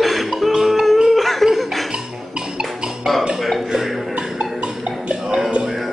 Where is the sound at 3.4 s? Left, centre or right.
Centre.